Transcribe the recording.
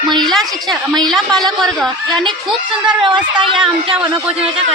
महिला शिक्षक, महिला पालक वर्ग यांनी खूप सुंदर व्यवस्था या आमच्या वनभोजनाच्या.